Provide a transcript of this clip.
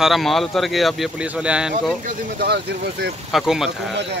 सारा माल उतर गया, अब ये पुलिस वाले आए हैं, इनको इनका जिम्मेदार सिर्फ और सिर्फ हुकूमत है।